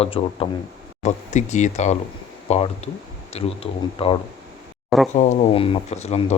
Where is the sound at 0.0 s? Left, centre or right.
Left.